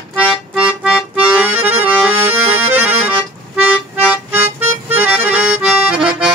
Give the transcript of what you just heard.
(no speech)